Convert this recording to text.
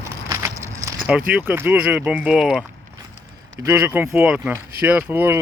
Автівка дуже бомбова і дуже комфортна. Ще раз провожу.